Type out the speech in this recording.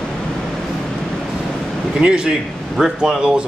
You can usually rip one of those